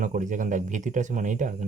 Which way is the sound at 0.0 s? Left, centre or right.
Right.